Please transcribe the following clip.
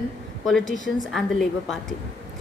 Politicians and the Labour Party.